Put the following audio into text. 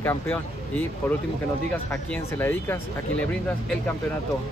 Campeón. Y por último, que nos digas a quién se la dedicas, a quién le brindas el campeonato.